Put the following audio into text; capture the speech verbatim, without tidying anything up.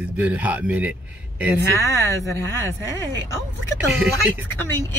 It's been a hot minute. And it so has, it has. Hey, oh, look at the lights coming.